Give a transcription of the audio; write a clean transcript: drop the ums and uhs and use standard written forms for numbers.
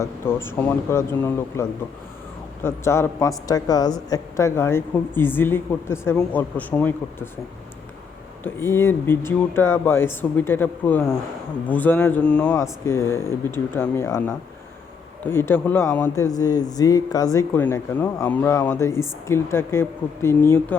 লাগতো, সমান করার জন্য লোক লাগতো। তো 4-5টা কাজ একটা গাড়ি খুব ইজিলি করতেছে এবং অল্প সময় করতেছে। তো এই ভিডিওটা বা এই ছবিটা এটা বোঝানোর জন্য আজকে এই ভিডিওটা আমি আনা। তো এটা হলো আমাদের যে যে কাজই করি না কেন, আমরা আমাদের স্কিলটাকে প্রতিনিয়ত।